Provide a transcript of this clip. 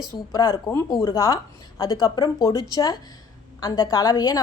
சூப்பராக இருக்கும் ஊறுகாய். அதுக்கப்புறம் பொடிச்ச அந்த கலவையை நான்.